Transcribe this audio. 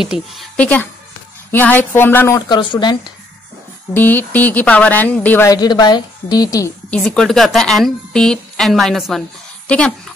T, ठीक है। यहाँ एक फॉर्मूला नोट करो student, D T की power n divided by d t is equal to क्या होता है, n t n minus 1, ठीक है।